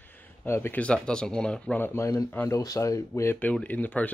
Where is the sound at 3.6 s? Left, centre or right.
Centre.